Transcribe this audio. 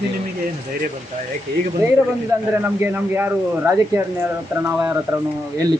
ನಿಮಗೆ ಏನು ಧೈರ್ಯ ಬಂತ? ಯಾಕೆ ಈಗ? ಧೈರ್ಯ ಬಂದಿದೆ ಅಂದ್ರೆ ನಮಗೆ ಯಾರು ರಾಜಕೀಯ ಹತ್ರ ನಾವು ಯಾರ ಹತ್ರನೂ ಹೇಳಲಿಕ್ಕೆ.